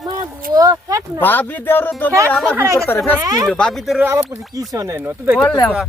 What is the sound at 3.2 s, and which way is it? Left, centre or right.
Speech, right.